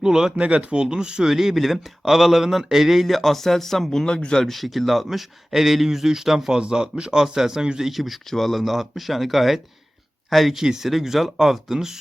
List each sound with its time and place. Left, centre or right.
0.0 s speech: centre
0.3 s speech: right
1.3 s speech: centre
4.0 s speech: left
4.4 s speech: centre
10.6 s speech: centre